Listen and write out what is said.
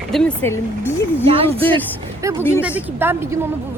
Değil mi Selin? Bir yıldır. Ve bugün dedi ki ben bir gün onu